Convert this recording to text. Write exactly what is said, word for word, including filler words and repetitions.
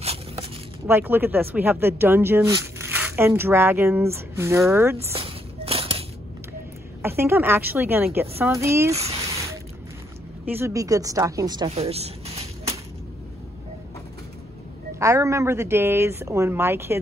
Like, look at this. We have the Dungeons and Dragons Nerds. I think I'm actually gonna get some of these. These would be good stocking stuffers. I remember the days when my kids